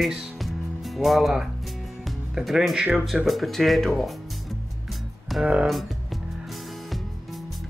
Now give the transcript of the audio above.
Voila, the green shoots of a potato.